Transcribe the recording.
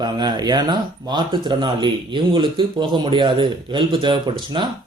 ஏன்னா மாற்றுத்திறனாளி இவங்களுக்கு போக முடியாது, ஹெல்ப் தேவைப்பட்டுச்சுன்னா.